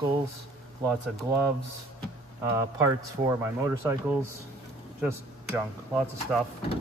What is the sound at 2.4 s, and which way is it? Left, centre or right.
Speech, centre.